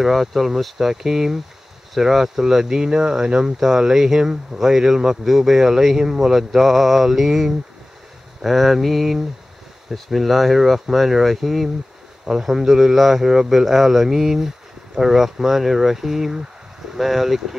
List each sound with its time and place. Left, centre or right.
0.0 s speech: centre